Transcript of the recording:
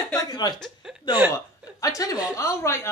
Right. No. I tell you what, I'll write.